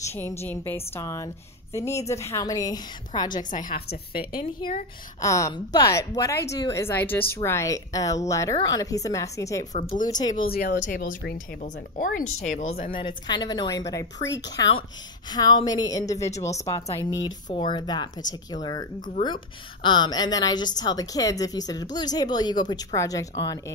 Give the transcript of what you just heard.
Changing based on the needs of how many projects I have to fit in here. But what I do is I just write a letter on a piece of masking tape for blue tables, yellow tables, green tables, and orange tables. And then it's kind of annoying, but I pre-count how many individual spots I need for that particular group. And then I just tell the kids, if you sit at a blue table, you go put your project on